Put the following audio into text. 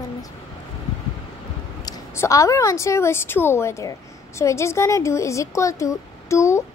So our answer was 2 over there. So we're just gonna do is equal to 2.